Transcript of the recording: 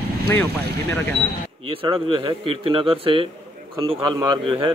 नहीं हो पाएगी, मेरा कहना है। ये सड़क जो है कीर्तिनगर से खंदूखाल मार्ग जो है